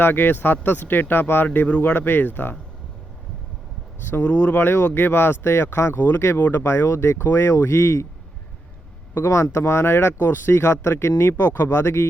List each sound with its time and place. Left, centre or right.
0.0 s speech: left
4.1 s speech: left
9.1 s speech: left